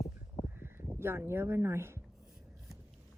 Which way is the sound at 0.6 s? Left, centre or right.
Centre.